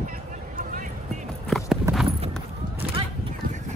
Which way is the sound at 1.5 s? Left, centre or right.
Centre.